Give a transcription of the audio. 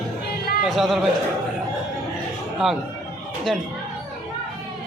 ప్రసాదాలు పంచుతారు. ఇదండి.